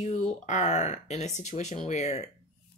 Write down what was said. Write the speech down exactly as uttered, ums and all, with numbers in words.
You are in a situation where